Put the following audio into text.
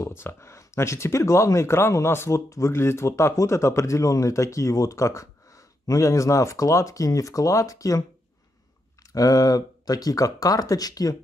Значит, теперь главный экран у нас вот выглядит вот так вот. Это определенные такие вот, как, ну я не знаю, вкладки, не вкладки, такие как карточки.